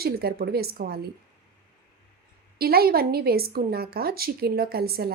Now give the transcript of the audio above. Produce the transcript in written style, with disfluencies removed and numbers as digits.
జీలకర్ర పొడి వేసుకోవాలి. ఇలా ఇవన్నీ వేసుకున్నాక చికెన్లో కలిసేలా.